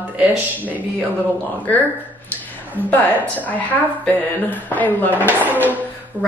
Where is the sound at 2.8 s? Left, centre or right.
Left.